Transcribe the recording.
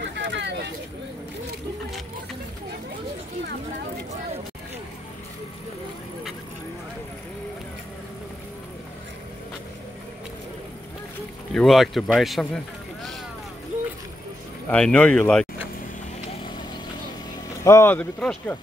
You would like to buy something? I know you like. Oh, the Petrushka.